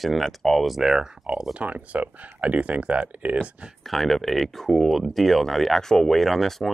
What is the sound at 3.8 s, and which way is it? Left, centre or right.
Speech, centre.